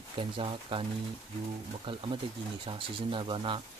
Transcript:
ꯒꯟꯖꯥ, ꯀꯥꯅꯤ, ꯌꯨ ꯃꯈꯜ ꯑꯃꯗꯒꯤ ꯅꯤꯁꯥ ꯁꯤꯖꯤꯟꯅꯕꯅ꯫